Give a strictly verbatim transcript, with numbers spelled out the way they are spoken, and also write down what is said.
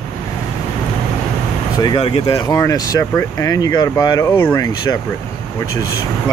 So you gotta get that harness separate, and you gotta buy the O-ring separate, which is